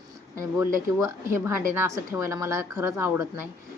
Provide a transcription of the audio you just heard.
आणि बोलल्या की हे भांडे ना असं ठेवायला मला खरंच आवडत नाही.